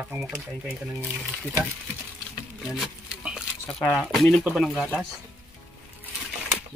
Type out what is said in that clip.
Kang kain-kain ka ng hospital. Yan. Saka, uminom ka ba ng gatas?